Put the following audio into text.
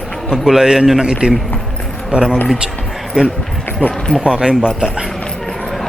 Pagkulayan nyo ng itim para mag-beach. Mukha kayong bata.